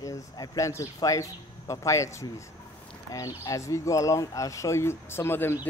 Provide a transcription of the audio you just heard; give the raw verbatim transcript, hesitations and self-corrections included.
Is I planted five papaya trees, and as we go along, I'll show you some of them.